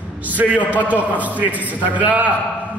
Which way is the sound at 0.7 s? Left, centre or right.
Right.